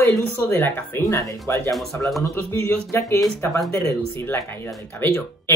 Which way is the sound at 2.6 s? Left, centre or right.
Left.